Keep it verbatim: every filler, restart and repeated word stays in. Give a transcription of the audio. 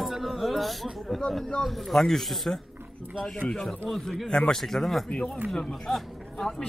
Hangi üçlüsü? Şu üç abi. En baştakiler değil mi?